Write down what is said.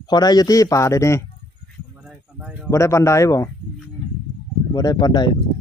ພໍໄດ້ຢູ່ຕິປາດຽວນີ້? ບໍ່ໄດ້ປານໃດດອກ. ບໍ່ໄດ້ປານໃດບໍ່? ບໍ່ໄດ້ປານໃດ.